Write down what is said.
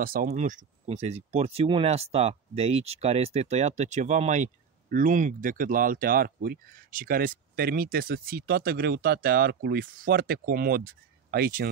Sau nu știu cum să zic, porțiunea asta de aici care este tăiată ceva mai lung decât la alte arcuri și care îți permite să ții toată greutatea arcului foarte comod aici în